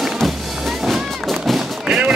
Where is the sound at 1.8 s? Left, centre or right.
Centre.